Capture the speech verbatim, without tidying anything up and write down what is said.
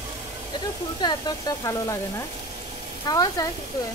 এটার ফুলটা এত একটা ভালো লাগে না, খাওয়া যায় কিন্তু।